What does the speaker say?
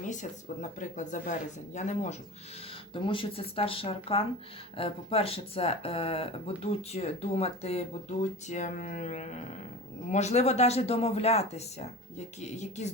Місяць, от, наприклад, за березень, я не можу. Тому що це старший аркан. По-перше, це будуть думати, будуть, можливо, навіть домовлятися, якісь.